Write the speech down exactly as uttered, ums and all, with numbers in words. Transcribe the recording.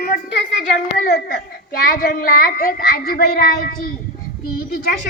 मोठंसं जंगल होतं. त्या जंगलात एक आजीबाई राहायची. ती तिच्या.